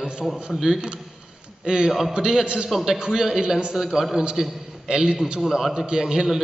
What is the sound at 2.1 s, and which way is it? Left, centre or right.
Speech, right.